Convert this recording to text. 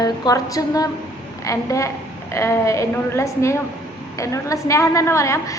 കുറച്ചൊന്ന് എന്നോടുള്ള സ്നേഹം തന്നെ പറയാം.